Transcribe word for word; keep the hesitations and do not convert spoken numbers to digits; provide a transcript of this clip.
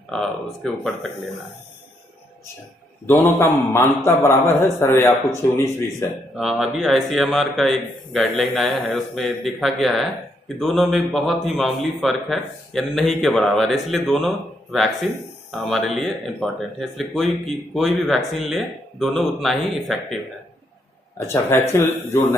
उसके ऊपर तक लेना है। अच्छा, दोनों का मानता बराबर है सर या कुछ उन्नीस बीस है? अभी आई C M R का एक गाइडलाइन आया है, उसमें देखा गया है कि दोनों में बहुत ही मामूली फर्क है, यानी नहीं के बराबर है, इसलिए दोनों वैक्सीन हमारे लिए इम्पोर्टेंट है। इसलिए कोई कोई भी वैक्सीन ले, दोनों उतना ही इफेक्टिव है। अच्छा, वैक्सीन जो।